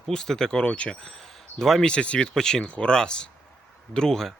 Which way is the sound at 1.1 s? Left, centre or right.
Centre.